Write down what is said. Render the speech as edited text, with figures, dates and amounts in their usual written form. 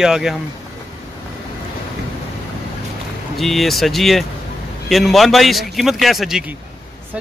आ गए हम जी। ये सजी है। ये नुमान भाई, इसकी कीमत क्या है सज्जी की?